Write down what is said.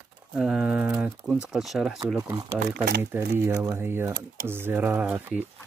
كنت قد شرحت لكم الطريقة المثالية وهي الزراعة في.